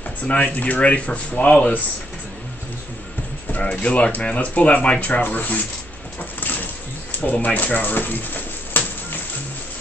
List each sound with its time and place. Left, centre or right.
0.3 s speech: left
3.5 s speech: left
7.4 s speech: left
8.8 s music: left